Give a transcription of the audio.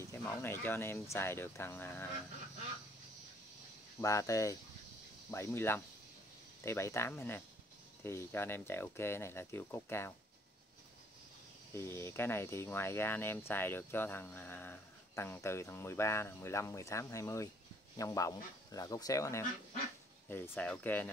Cái mẫu này cho anh em xài được thằng 3T 75 T78 anh em, thì cho anh em chạy ok. Này là kêu cốt cao. Thì cái này thì ngoài ra anh em xài được cho thằng từ thằng 13, 15, 18, 20 nhông bọng là cốt xéo anh em, thì xài ok nè.